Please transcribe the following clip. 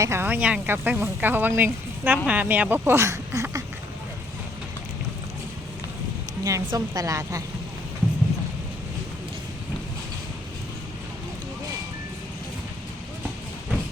ค่ะ เฮาย่างกลับไปหม่องเก่าหว่างหนึ่ง นำหาแม่บ่พ้อ ย่างชมตลาดค่ะ